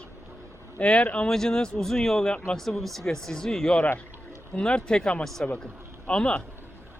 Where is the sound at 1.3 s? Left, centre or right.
Centre.